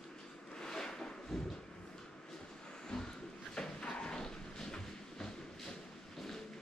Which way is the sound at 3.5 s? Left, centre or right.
Centre.